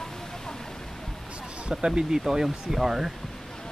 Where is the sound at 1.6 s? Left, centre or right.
Right.